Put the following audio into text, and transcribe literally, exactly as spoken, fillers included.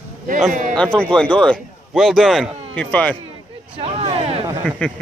I'm, I'm from Glendora. Well done. Give me five. Good job.